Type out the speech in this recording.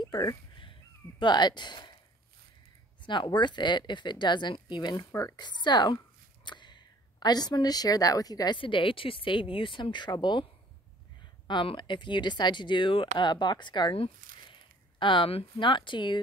Cheaper, but it's not worth it if it doesn't even work. So I just wanted to share that with you guys today to save you some trouble. If you decide to do a box garden, not to